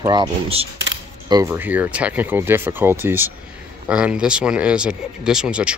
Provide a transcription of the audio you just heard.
Problems over here, technical difficulties, and this one's a.